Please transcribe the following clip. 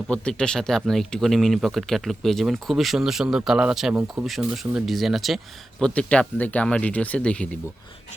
প্রত্যেকটার সাথে আপনারা একটি করে mini pocket catalogue পেয়ে যাবেন। খুবই সুন্দর সুন্দর কালার আছে এবং খুবই সুন্দর সুন্দর ডিজাইন আছে। প্রত্যেকটা আপনাদেরকে আমরা ডিটেলসে দেখিয়ে দিব।